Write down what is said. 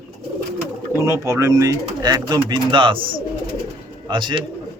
কোনো প্রবলেম নেই, একদম বিন্দাস আছে।